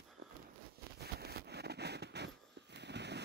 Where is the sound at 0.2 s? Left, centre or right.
Right.